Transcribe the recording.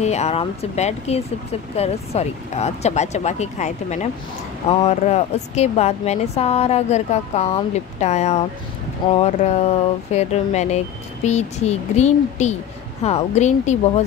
आराम से बैठ के सिप सिप कर, सॉरी, चबा चबा के खाए थे मैंने। और उसके बाद मैंने सारा घर का काम निपटाया और फिर मैंने पी थी ग्रीन टी। हाँ, ग्रीन टी बहुत।